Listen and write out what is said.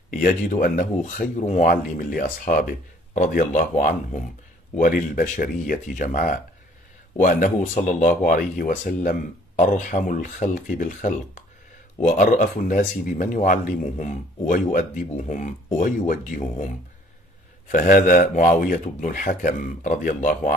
يجد أنه خير معلم لأصحابه رضي الله عنهم وللبشرية جمعاء، وأنه صلى الله عليه وسلم أرحم الخلق بالخلق، وأرأف الناس بمن يعلمهم ويؤدبهم ويوجههم. فهذا معاوية بن الحكم رضي الله عنه.